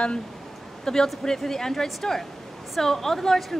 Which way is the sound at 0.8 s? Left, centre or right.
Centre.